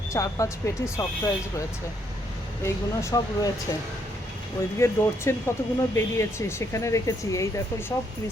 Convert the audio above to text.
4-5 পেটি soft toys রয়েছে, এইগুলো সব রয়েছে। ওইদিকে ডোরচেন কতগুলো বেরিয়েছে সেখানে রেখেছি। এই দেখো সব।